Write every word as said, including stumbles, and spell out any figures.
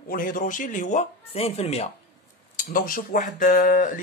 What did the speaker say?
والهيدروجين اللي هو تسعين في المية. Donc نشوف واحد.